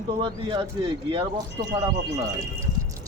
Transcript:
যন্ত্রপাতি আছে, gear box তো খারাপ আপনার।